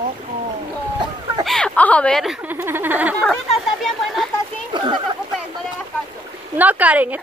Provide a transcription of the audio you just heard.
A ver. Está bien buenota, sí, no te preocupes, no le hagas caso. No, Karen.